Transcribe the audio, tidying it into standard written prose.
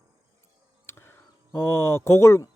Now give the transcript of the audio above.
곡을.